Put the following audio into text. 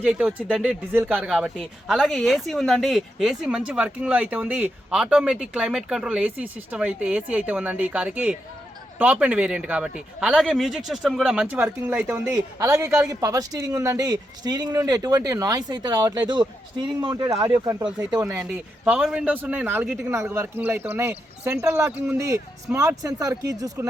అయితే వచ్చిందండి, diesel car కాబట్టి. అలాగే ఏసీ ఉందండి. ఏసీ మంచి వర్కింగ్ లో అయితే ఉంది. Automatic climate control AC system అయితే, ఏసీ అయితే ఉందండి ఈ కారుకి, top end variant కాబట్టి. అలాగే మ్యూజిక్ సిస్టమ్ కూడా మంచి వర్కింగ్ లో అయితే ఉంది. అలాగే కారుకి పవర్ స్టీరింగ్ ఉందండి. స్టీరింగ్ నుండి ఎటువంటి నాయిస్ అయితే రావట్లేదు. Steering mounted audio controls అయితే ఉన్నాయండి. పవర్ విండోస్ ఉన్నాయి. నాలుగిటికి నాలుగు వర్కింగ్ లో అయితే ఉన్నాయి. సెంట్రల్ లాకింగ్ ఉంది. Smart censor keys చూసుకున్న.